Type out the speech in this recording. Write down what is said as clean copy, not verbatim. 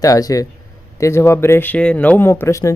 છે તે જવાબ રહેશે. નવમો પ્રશ્ન.